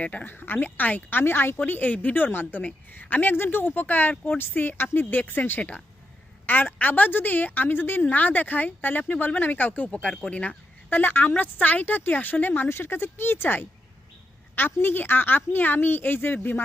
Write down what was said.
আমি আয় করি এই ভিডিওর মাধ্যমে। আমি একজনকে উপকার করছি, আপনি দেখছেন সেটা। আর আবার যদি আমি না দেখাই, তাহলে আপনি বলবেন আমি কাউকে উপকার করি না। তাহলে আমরা চাইটা কি আসলে? মানুষের কাছে কি চাই? আপনি আমি এই যে বিমান।